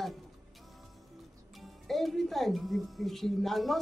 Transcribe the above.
Every time she na not.